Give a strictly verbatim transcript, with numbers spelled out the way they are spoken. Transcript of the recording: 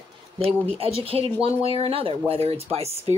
They will be educated one way or another, whether it's by spirit.